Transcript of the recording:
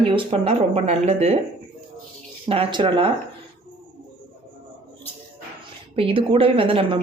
Use பண்ணால் ரொம்ப நல்லது, நேச்சுரலாக. இப்போ இது கூடவே வந்து நம்ம